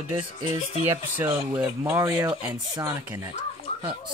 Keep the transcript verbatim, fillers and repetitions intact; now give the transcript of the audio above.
This is the episode with Mario and Sonic in it. Huh.